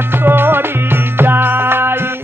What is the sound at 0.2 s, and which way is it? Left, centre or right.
Music, right.